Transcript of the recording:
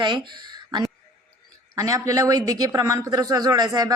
आहे आणि आपल्याला वैद्यकीय प्रमाणपत्र सुद्धा जोडायचं आहे.